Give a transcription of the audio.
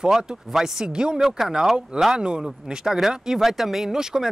Foto, vai seguir o meu canal lá no Instagram e vai também nos comentários.